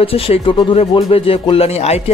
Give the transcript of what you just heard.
রয়েছে, সেই টোটো ধরে বলবে যে কল্যাণী আইটিআই।